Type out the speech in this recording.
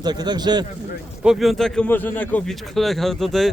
Takie, także po piątaku można nakupić kolega tutaj.